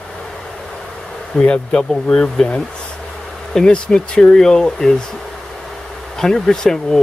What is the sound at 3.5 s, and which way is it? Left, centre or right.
Speech, centre.